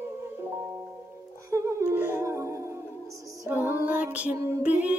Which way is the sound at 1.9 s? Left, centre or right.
Right.